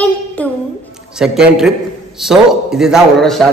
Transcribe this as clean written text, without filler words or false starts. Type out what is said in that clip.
Second trip. So இதுதான் உங்களோட share.